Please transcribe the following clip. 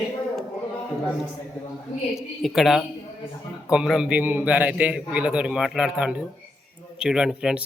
ఇక్కడ కొమరం భీమ్ గారు అయితే వీళ్ళతో మాట్లాడుతాండు. చూడండి ఫ్రెండ్స్.